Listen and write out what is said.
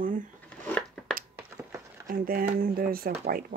And then there's a white one.